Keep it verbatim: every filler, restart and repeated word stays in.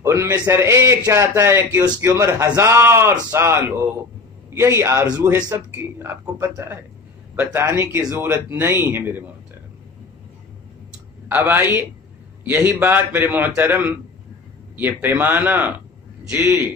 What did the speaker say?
उनमें से एक चाहता है कि उसकी उम्र हजार साल हो। यही आरज़ू है सबकी, आपको पता है, बताने की जरूरत नहीं है मेरे मोहतरम। अब आइए यही बात मेरे मोहतरम, ये पैमाना जी।